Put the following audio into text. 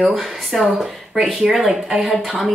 So right here, like I had Tommy